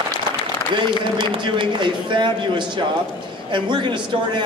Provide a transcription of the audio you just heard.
They have been doing a fabulous job, and we're going to start out.